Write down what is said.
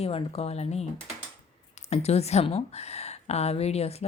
వండుకోవాలని చూసాము ఆ వీడియోస్లో.